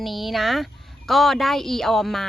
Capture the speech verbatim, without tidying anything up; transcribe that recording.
นี้นะ ก็ได้อีออมมา